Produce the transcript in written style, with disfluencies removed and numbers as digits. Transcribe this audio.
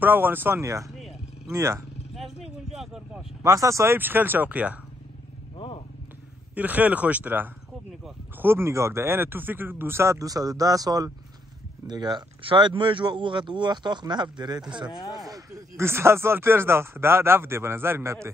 پر افغانستان نیه. نیه. نیه. غزنی اونجا اگر باشه. مقصد صاحبش خیلی شوقیه. ایر خیلی خوش داره. خوب نگاه. خوب نگاه کده. یعنی تو فکر 200، 210 سال دیگه. شاید موج او وقت آخ نبوده ره. 200 سال تیر شده. نبوده، به نظر نبوده.